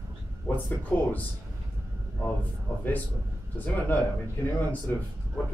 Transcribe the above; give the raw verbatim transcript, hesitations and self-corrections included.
What's the cause of, of Vespa? Does anyone know? I mean, can anyone sort of, what